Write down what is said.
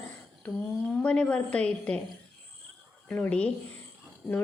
ತುಂಬಾ ಬರ್ತೈತೆ ನೋಡಿ.